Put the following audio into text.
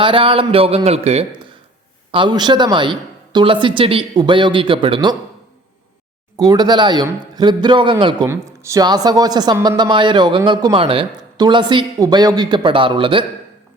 ധാരാളം രോഗങ്ങൾക്ക് ഔഷധമായി തുളസിച്ചെടി ഉപയോഗിക്കപ്പെടുന്നു. കൂടുതലായും ഹൃദ്രോഗങ്ങൾക്കും ശ്വാസകോശ സംബന്ധമായ രോഗങ്ങൾക്കുമാണ് തുളസി ഉപയോഗിക്കപ്പെടാറുള്ളത്.